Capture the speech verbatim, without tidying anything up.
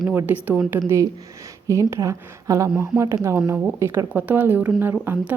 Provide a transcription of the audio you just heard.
వడ్డిస్తూ ఉంటుంది. ఏంట్రా అలా మొహమాటంగా ఉన్నావు? ఇక్కడ కొత్త వాళ్ళు ఎవరున్నారు? అంతా.